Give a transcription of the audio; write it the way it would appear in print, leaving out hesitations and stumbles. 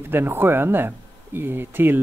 Den sköne till.